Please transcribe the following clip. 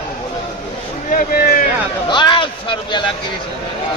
900 રૂપિયા લાખી.